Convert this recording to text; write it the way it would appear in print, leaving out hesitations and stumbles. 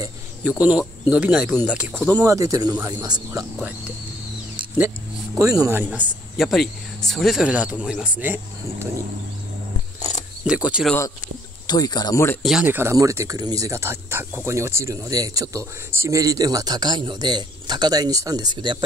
横の伸びない分だけ子供が出てるのもあります。ほら、こうやって。ね。こういうのもあります。やっぱりそれぞれだと思いますね。本当に。で、こちらは屋根から漏れてくる水がここに落ちるので、ちょっと湿り度が高いので、高台にしたんですけど、やっぱり。